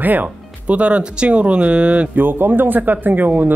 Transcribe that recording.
해요. 또 다른 특징으로는 이 검정색 같은 경우는